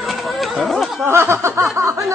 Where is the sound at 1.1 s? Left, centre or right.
Right.